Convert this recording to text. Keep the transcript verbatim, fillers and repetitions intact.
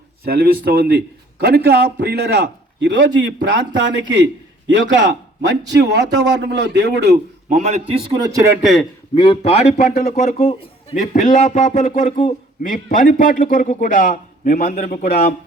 సెలవిస్తూ ఉంది. కనుక ప్రియులరా, ఈరోజు ఈ ప్రాంతానికి ఈ యొక్క మంచి వాతావరణంలో దేవుడు మమ్మల్ని తీసుకుని వచ్చారంటే మీ పాడి పంటల కొరకు, మీ పిల్లా పాపల కొరకు, మీ పని పాటల కొరకు కూడా మేమందరం కూడా.